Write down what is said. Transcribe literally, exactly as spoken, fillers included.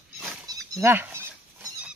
你看。